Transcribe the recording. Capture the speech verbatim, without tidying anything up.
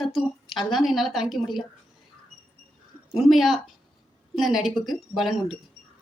தத்துவம். அதுதாங்க என்னால் தாங்கிக்க முடியல. உண்மையா நடிப்புக்கு பலன் உண்டு.